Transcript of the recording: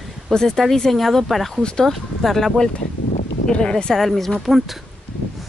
O sea, está diseñado para justo dar la vuelta y regresar al mismo punto.